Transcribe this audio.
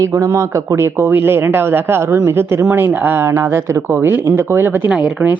குணமாக்கக்கூடிய கோவிலில் இரண்டாவதாக அருள்மிகு திருமலைநாதர் திருக்கோவில். இந்த கோவிலை பற்றி நான் ஏற்கனவே